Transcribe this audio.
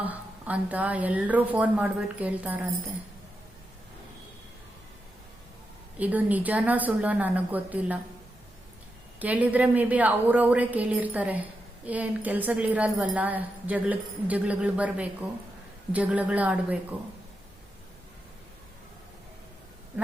ಅಂತ ಎಲ್ಲರೂ ಫೋನ್ ಮಾಡಿಬಿಟ್ಟು ಕೇಳ್ತಾರಂತೆ. ಇದು ನಿಜನೋ ಸುಳ್ಳೋ ನನಗೆ ಗೊತ್ತಿಲ್ಲ. ಕೇಳಿದರೆ ಮೇ ಬಿ ಅವರವರೇ ಕೇಳಿರ್ತಾರೆ. ಏನು ಕೆಲಸಗಳಿರಲ್ವಲ್ಲ, ಜಗಳಗಳು ಬರಬೇಕು, ಜಗಳಗಳು ಆಡಬೇಕು.